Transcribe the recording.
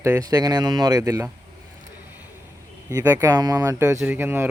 Taste എങ്ങനെയാണെന്നൊന്നും അറിയത്തില്ല. ഇതൊക്കെ അമ്മ നട്ട് വെച്ചിരിക്കുന്ന.